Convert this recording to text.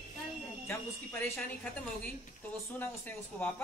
जब उसकी परेशानी खत्म हो गई तो वो सोना उसने उसको वापस।